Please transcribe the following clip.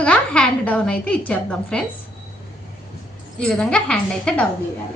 Hand down అయితే ఇచ్చేద్దాం friends. ఈ విధంగా హ్యాండ్ అయితే డౌన్ చేయాలి.